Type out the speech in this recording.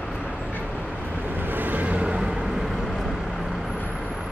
(no speech)